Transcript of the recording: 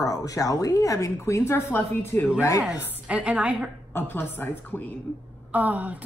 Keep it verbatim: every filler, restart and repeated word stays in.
Shall we? I mean, queens are fluffy too, right? Yes. And, and I heard a plus size queen. Oh,